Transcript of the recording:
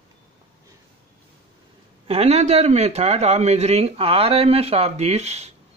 Another method of measuring RMS of this